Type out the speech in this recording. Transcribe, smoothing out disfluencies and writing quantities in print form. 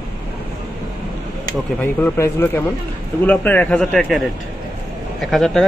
ওকে ভাই, এগুলোর প্রাইসগুলো কেমন? এগুলো আপনার 1000 টাকা ক্যারেট। 1000 টাকা।